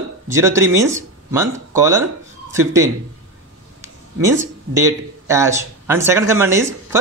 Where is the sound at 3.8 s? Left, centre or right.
Centre.